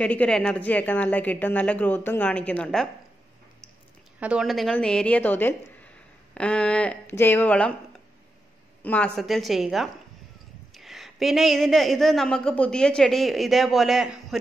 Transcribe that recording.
ചെടിക്കൊരു എനർജിയൊക്കെ നല്ല കിട്ടും, നല്ല ഗ്രോത്തും കാണിക്കുന്നുണ്ട്. അതുകൊണ്ട് നിങ്ങൾ നേരിയ തോതിൽ ജൈവവളം മാസത്തിൽ ചെയ്യുക. പിന്നെ ഇത് നമുക്ക് പുതിയ ചെടി ഇതേപോലെ.